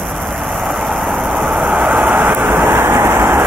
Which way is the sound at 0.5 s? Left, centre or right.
Centre.